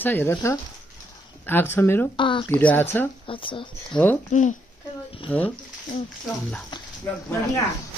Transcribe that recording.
हेर त, आएको छ मेरो भिडियो आएको छ? हो हो ल।